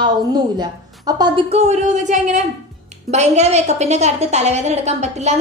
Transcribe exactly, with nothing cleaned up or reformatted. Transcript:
ഒന്നുമില്ല. അപ്പൊ അതൊക്കെ ഓരോന്ന് വെച്ചാൽ ഇങ്ങനെ ഭയങ്കര മേക്കപ്പിന്റെ കാര്യത്തിൽ തലവേദന എടുക്കാൻ പറ്റില്ല.